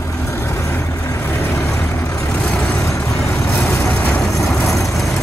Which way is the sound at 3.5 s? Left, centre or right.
Left.